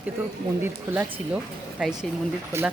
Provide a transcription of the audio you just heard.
তো মন্দির খোলা ছিল, তাই সেই মন্দির খোলা।